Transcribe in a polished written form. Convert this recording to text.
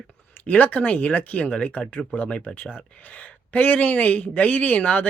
இலக்கண இலக்கியங்களை கற்று புலமை பெற்றார். பெயரினை தைரியநாத